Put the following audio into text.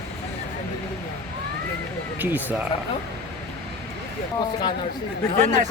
Chisa.